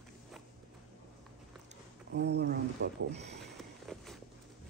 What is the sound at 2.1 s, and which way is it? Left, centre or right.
Speech, right.